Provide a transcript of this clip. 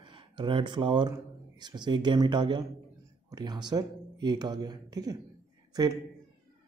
Red flower, इसमें से एक गैमीट आ गया और यहाँ से एक आ गया, ठीक है। फिर।